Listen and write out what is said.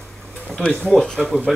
То есть мост такой большой.